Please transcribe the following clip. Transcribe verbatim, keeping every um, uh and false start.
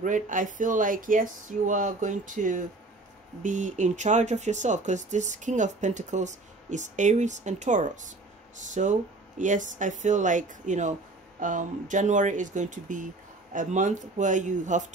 Great. I feel like, yes, you are going to be in charge of yourself, because this King of Pentacles is Aries and Taurus. So yes, I feel like, you know, um, January is going to be a month where you have to